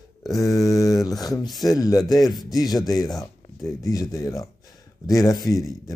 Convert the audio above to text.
الخمسة لا، داير déjà دايرها، déjà دايرها، دايرها ferré.